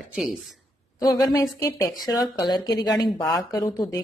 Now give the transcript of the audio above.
चीज। तो अगर मैं इसके टेक्सचर और कलर के रिगार्डिंग बात करूं तो देख